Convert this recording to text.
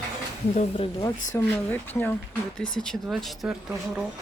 Добре, 27 липня 2024 року.